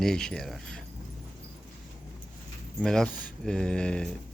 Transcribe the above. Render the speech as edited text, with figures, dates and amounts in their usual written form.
Ne işe yarar? Melas.